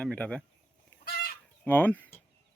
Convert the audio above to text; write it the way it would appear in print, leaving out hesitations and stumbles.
মিটাবে। Mamun.